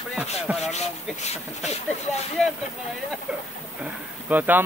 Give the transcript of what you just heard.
Cuando estaba